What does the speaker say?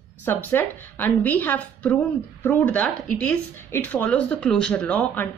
subset, and we have proved that it follows the closure law and